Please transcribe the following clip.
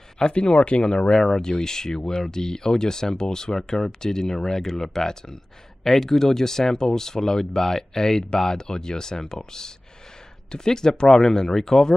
I've been working on a rare audio issue where the audio samples were corrupted in a regular pattern. 8 good audio samples followed by 8 bad audio samples. To fix the problem and recover